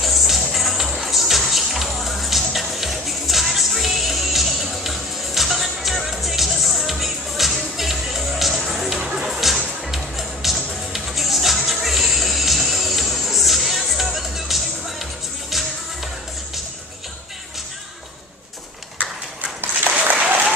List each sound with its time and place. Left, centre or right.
0.0 s music: centre
19.0 s clip-clop: right
20.2 s applause: right